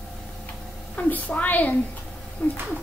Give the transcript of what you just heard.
I'm sliding.